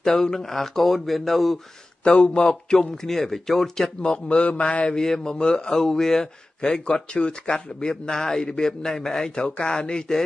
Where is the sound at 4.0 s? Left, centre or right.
Left.